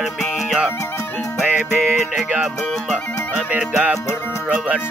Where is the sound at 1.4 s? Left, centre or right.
Centre.